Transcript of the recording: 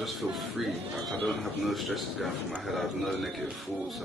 Just feel free. Like I don't have no stresses going through my head. I have no negative thoughts.